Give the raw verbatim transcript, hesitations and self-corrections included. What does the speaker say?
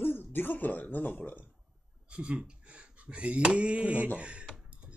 れでかくない？なんなんこれ。えこれなんなん？